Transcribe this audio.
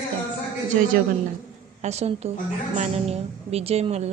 ଜୟ ଜଗନ୍ନାଥ। ଆସନ୍ତୁ ମାନନୀୟ ବିଜୟ ମଲ୍ଲ।